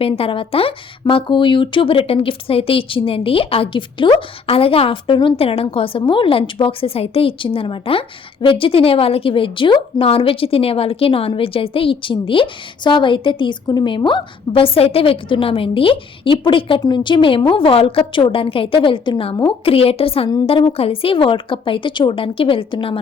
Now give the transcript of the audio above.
అయిపోయిన తర్వాత మాకు YouTube return gifts అయితే ఇచ్చిందండి. ఆ గిఫ్ట్లు అలాగే ఆఫ్టర్నూన్ తినడం కోసము లంచ్ బాక్సెస్ అయితే ఇచ్చిందనమాట. వెజ్ తినే వాళ్ళకి veg, non veg తినే వాళ్ళకి నాన్ వెజ్ అయితే ఇచ్చింది. సో అవైతే తీసుకుని మేము బస్ అయితే వెక్కుతున్నామండి. ఇప్పుడు ఇక్కడి నుంచి మేము వరల్డ్ కప్ చూడడానికి అయితే వెళ్తున్నాము. క్రియేటర్స్ అందరము కలిసి వరల్డ్ కప్ అయితే చూడడానికి వెళ్తున్నాం.